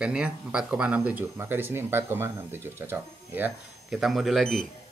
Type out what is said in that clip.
Nya 4,67, maka di sini 4,67 cocok ya. Kita mode lagi.